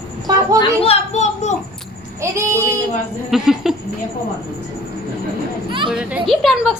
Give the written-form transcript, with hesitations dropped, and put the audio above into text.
Gift unbox.